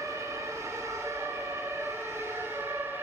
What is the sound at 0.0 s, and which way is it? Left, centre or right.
Siren, right.